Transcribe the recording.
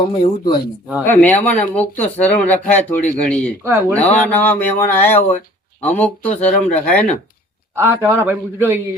એવું જ હોય ને. હવે મહેમાન અમુક તો શરમ રખાય થોડી ઘણી. કઈ ઓળખ્યા? નવા નવા મહેમાન આયા હોય, અમુક તો શરમ રખાય ને. આ તમારા ભાઈ પૂછી લો.